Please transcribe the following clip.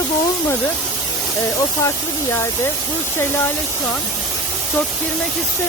Bu olmadı. O farklı bir yerde. Bu şelale şu an. Çok girmek istemiyorum.